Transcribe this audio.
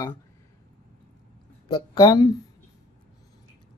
Tekan.